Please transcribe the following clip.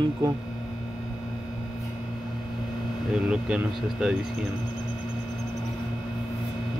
Es lo que nos está diciendo.